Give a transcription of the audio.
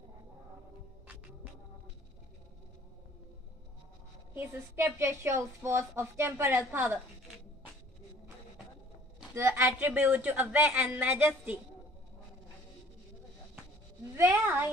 His sculpture shows force of temporal power, the attribute to awe and majesty. Where